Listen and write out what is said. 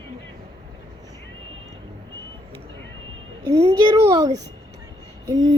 NG로 하겠습니다.